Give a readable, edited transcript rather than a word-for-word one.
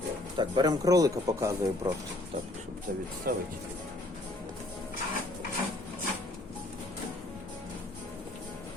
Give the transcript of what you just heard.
Так, беремо кролика, показую просто, так, щоб це відставити.